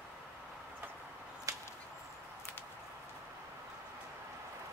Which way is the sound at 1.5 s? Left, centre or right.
Right.